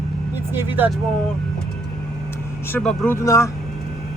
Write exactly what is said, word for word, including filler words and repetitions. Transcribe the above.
Nic nie widać, bo szyba brudna.